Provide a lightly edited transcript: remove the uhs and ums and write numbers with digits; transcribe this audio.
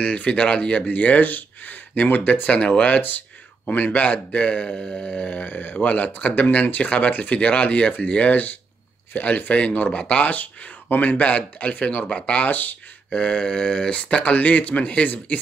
الفيدرالية بلياج لمدة سنوات، ومن بعد voilà تقدمنا الانتخابات الفيدرالية في لياج في 2014، ومن بعد 2014 استقليت من حزب.